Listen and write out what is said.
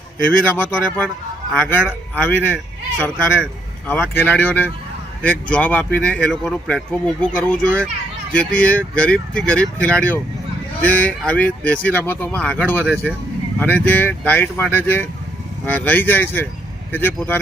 એવી રમતોને પણ આગળ આવીને સરકારે આવા ખેલાડીઓને એક જોબ આપીને એ લોકોનું પ્લેટફોર્મ ઊભું કરવું જોઈએ, જેથી એ ગરીબથી ગરીબ ખેલાડીઓ જે આવી દેશી રમતોમાં આગળ વધે છે અને જે ડાયટ માટે જે રહી જાય છે કે જે પોતાની.